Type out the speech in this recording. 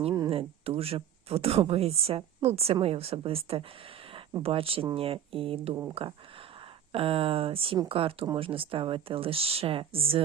Не дуже подобається. Ну, це моє особисте бачення і думка. Сім-карту можна ставити лише з